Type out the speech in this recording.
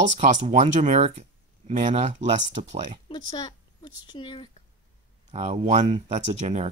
Cost 1 generic mana less to play. What's that? What's generic? One, that's a generic.